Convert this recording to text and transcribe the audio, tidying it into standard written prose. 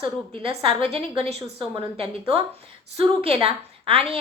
रूप दिलं. सार्वजनिक गणेश उत्सव म्हणून त्यांनी तो सुरू केला आणि.